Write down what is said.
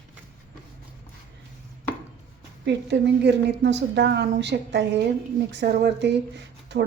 पीठ तुम्ही गिरणीतनं सुद्धा आणू शकता. हे मिक्सरवरती थोडं.